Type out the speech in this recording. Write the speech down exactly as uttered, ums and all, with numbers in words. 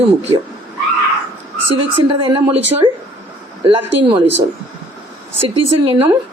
முக்கியம். சிவிக்ஸ்ன்றது என்ன மொழி சொல்? லத்தீன் மொழி சொல். சிட்டிசன் என்னும்.